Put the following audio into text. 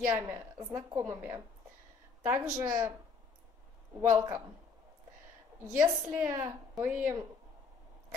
Знакомыми, также welcome. Если вы